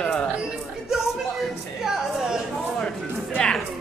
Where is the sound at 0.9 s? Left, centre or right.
Centre.